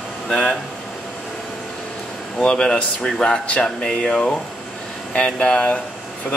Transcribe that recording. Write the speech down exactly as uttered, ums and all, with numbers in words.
Then a little bit of sriracha mayo. And uh, for